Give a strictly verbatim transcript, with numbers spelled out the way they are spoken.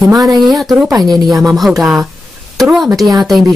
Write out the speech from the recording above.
မြန်မာနိုင်ငံကသူတို့ပိုင်တဲ့နေရာမှာမဟုတ်တာသူတို့ကမတရားသိမ်းပြီး။